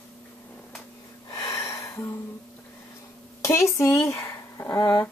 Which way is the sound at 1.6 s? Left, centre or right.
Left.